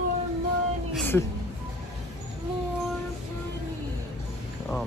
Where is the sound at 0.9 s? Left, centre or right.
Centre.